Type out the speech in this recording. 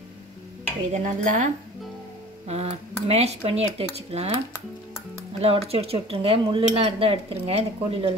இப்போ இதை நல்லா மேஷ் பண்ணி எடுத்து வச்சுக்கலாம். நல்லா உடச்சி உடச்சி விட்ருங்க. முள்ளுலாம் இருந்தால் எடுத்துருங்க. இந்த கோழியில்.